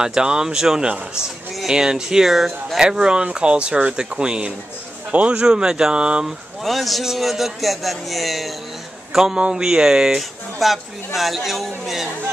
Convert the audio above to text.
Madame Jonas. And here, everyone calls her the Queen. Bonjour, Madame. Bonjour, Dr. Daniel. Kòman ou ye? M pa pli mal, e ou menm?